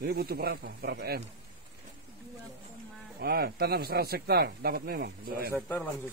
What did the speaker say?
Ini butuh berapa? Berapa M? 2, Ah, tanam 100 hektar dapat memang 2 M. 100 hektar langsung.